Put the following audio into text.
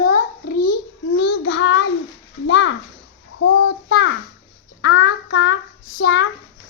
घरी निघाला होता. आकाशा.